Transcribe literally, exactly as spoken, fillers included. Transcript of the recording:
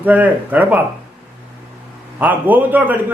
గడపాలి. ఆ గోవుతో గడిపిన.